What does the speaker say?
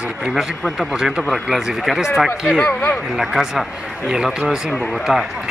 El primer 50% para clasificar está aquí en la casa y el otro es en Bogotá.